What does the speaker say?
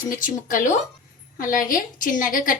మిర్చి ముక్కలు, అలాగే చిన్నగా కట్